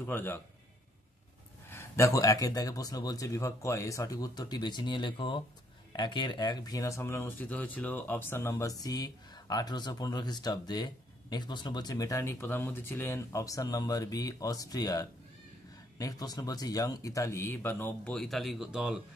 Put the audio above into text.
করা যাক। দেখো, একের দাগে প্রশ্ন বলছে বিভাগ কয়ে সঠিক উত্তরটি বেছে নিয়ে লেখো। একের এক, ভিয়েনা সম্মেলন অনুষ্ঠিত হয়েছিল, option number C, 1815 খ্রিস্টাব্দে। নেক্সট প্রশ্ন বলছে মেটারনিক প্রধানমন্ত্রী ছিলেন, option number B, অস্ট্রিয়ার। নেক্সট প্রশ্ন বলছে ইয়াং ইতালি বা নব্য ইতালি দল।